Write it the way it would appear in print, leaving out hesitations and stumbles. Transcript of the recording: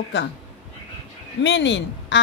Ụka. Meaning.